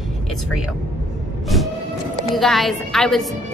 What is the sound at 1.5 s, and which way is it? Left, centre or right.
Music, centre.